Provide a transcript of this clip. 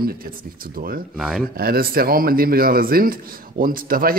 Jetzt nicht zu doll. Nein. Das ist der Raum, in dem wir gerade sind. Und da war ich